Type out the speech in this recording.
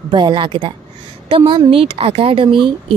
ಬಯಲಾಗಿದೆ. ತಮ್ಮ neat academy.